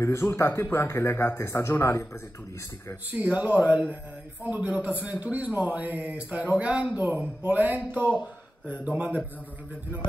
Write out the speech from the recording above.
Risultati poi anche legati a stagionali e imprese turistiche. Sì, allora il fondo di rotazione del turismo sta erogando un po' lento, domande presentate il 29